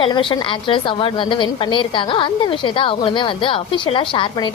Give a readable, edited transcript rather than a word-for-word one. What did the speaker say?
Television actress award வந்து win பண்ணியிருக்காங்க. அந்த விஷயத்தை அவங்களுமே வந்து அஃபிஷியலாக ஷேர் பண்ணிட்டு.